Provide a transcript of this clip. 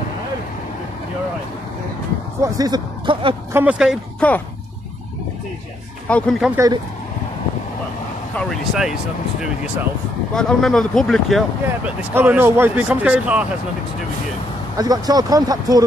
No, you're right. So what, is this a confiscated car? It is, yes. How come you confiscated it? Well, I can't really say. It's nothing to do with yourself. Well, I'm a member of the public here. Yeah, but this car I don't know why it's been confiscated. This car has nothing to do with you. Has you got child contact order?